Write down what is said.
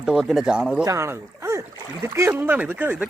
പോത്തിന്റെ ചാണകവും. ചാണകവും. അത് ഇതൊക്കെ എന്താണ്? ഇതൊക്കെ.